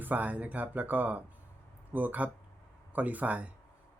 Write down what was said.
นะครับ แล้วก็ World Cup Qualify.